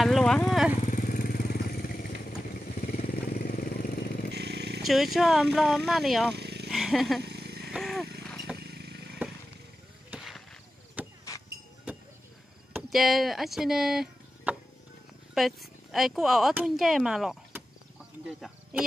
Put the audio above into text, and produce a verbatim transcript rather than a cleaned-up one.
Lúa chứ cho em lo mà liều. Chế ở trên này bây ai cũng ở thôn chế mà lọ.